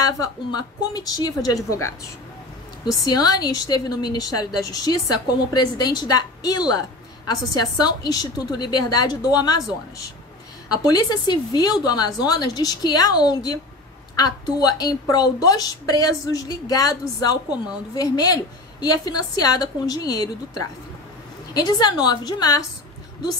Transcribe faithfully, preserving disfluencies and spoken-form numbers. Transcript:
Uma comitiva de advogados. Luciane esteve no Ministério da Justiça como presidente da I L A, Associação Instituto Liberdade do Amazonas. A Polícia Civil do Amazonas diz que a O N G atua em prol dos presos ligados ao Comando Vermelho e é financiada com dinheiro do tráfico. Em dezenove de março,